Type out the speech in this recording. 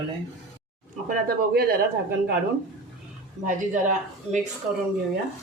आपण आता बघूया जरा झाकण काढून भाजी जरा मिक्स करून घेऊया.